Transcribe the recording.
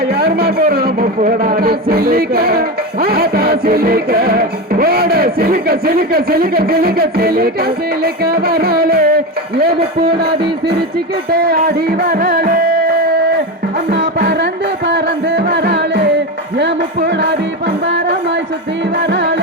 யாருமா போறோம் முப்புடாதி சிலிக்க ஆத்தா சிலிக்க ஓட சிலிக்க சிலிக்க சிலிக்க சிலிக்க சிலிக்க சிலிக்க வராளே, ஏ முப்புடாதி சிரிச்சுக்கிட்டே ஆடி வராளே. அம்மா பறந்து பறந்து வராளே, ஏ முப்புடாதி பம்பரமாய் சுத்தி வராளே.